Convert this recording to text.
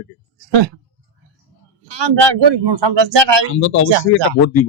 আমরা গরিব মানুষ, আমরা যারাই আমরা তো অবশ্যই একটা ভোট দিব।